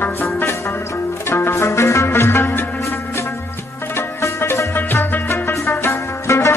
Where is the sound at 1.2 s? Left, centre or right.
Left.